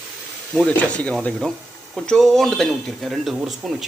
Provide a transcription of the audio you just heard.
மூடி வச்சா சீக்கிரம் வதங்கிடும். கொஞ்சோண்டு தண்ணி ஊற்றிருக்கேன், ஒரு ஸ்பூன் வச்சு.